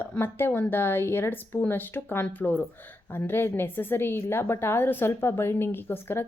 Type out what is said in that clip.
ಮತ್ತು ಒಂದು 2 ಸ್ಪೂನಷ್ಟು ಕಾರ್ನ್ಫ್ಲೋರು. ಅಂದರೆ ನೆಸಸರಿ ಇಲ್ಲ, ಬಟ್ ಆದರೂ ಸ್ವಲ್ಪ ಬೈಂಡಿಂಗಿಗೋಸ್ಕರ.